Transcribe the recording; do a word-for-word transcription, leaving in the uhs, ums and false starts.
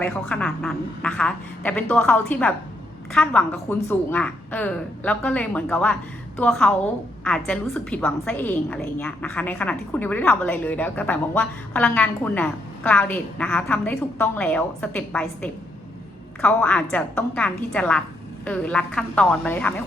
เขาขนาดนั้นนะคะแต่เป็นตัวเขาที่แบบคาดหวังกับคุณสูงอะ่ะ เออ แล้วก็เลยเหมือนกับว่า ตัวเขาอาจจะรู้สึกผิดหวังซะเองอะไรเงี้ยนะคะ ในขณะที่คุณยังไม่ได้ทำอะไรเลยนะก็แต่มองว่าพลังงานคุณน่ะ grounded นะคะทำได้ถูกต้องแล้ว step by step เขาอาจจะต้องการที่จะลัด เออ ลัดขั้นตอนมาเลยทำให้